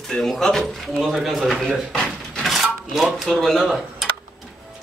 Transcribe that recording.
Mojado no se alcanza a detener, no absorbe nada.